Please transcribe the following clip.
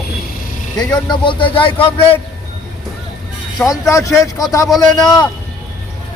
সেই জন্য বলতে চাই কমরেড, সন্ত্রাস শেষ কথা বলে না।